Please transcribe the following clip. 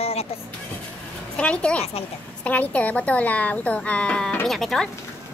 Setengah liter ya, setengah liter. Setengah liter botol untuk minyak petrol.